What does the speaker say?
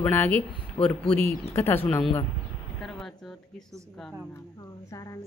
बना के और पूरी कथा सुनाऊंगा। करवा चौथ की शुभकामना। हाँ, सारा।